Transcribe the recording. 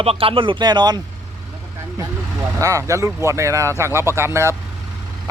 ประกันมันหลุดแน่นอน รับประกันยันลูกบวช ยันลูกบวชเนี่ยนะช่างรับประกันนะครับ